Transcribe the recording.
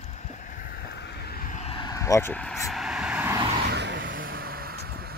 Watch it.